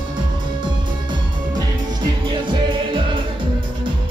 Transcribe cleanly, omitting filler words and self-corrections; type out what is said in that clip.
Mensch, gib mir Seele.